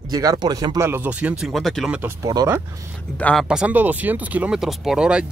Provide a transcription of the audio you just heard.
Llegar, por ejemplo, a los 250 kilómetros por hora. Pasando 200 kilómetros por hora.